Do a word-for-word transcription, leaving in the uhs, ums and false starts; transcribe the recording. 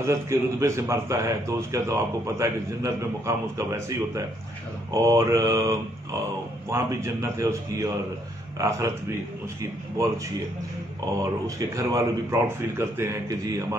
हज़रत के रुतबे से मरता है तो उसका तो आपको पता है कि जन्नत में मुकाम उसका वैसे ही होता है और वहाँ भी जन्नत है उसकी और आखिरत भी उसकी बहुत अच्छी है और उसके घर वाले भी प्राउड फील करते हैं कि जी हमारा।